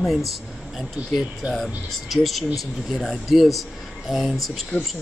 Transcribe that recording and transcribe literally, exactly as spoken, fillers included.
Comments and to get um, suggestions and to get ideas and subscription.